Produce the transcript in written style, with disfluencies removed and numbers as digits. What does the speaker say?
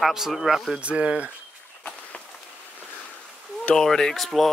Absolute rapids, yeah. Dora the Explorer.